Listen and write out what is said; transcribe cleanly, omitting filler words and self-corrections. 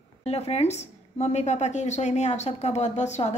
Hello friends, mummy papa की रसोई में आप सबका बहुत बहुत स्वागत।